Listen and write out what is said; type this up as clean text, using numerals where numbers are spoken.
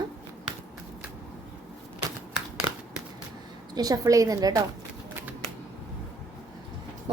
ഞാൻ ഷഫിൾ ചെയ്യുന്നുണ്ട് കേട്ടോ.